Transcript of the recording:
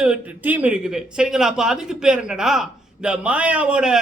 Team இருக்குது, சரிங்களா? அப்போ அதுக்கு பேர் என்னடா, இந்த மாயாவோட